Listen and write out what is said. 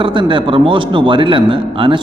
ചിത്രത്തിന്റെ പ്രമോഷന് വരില്ലെന്ന്.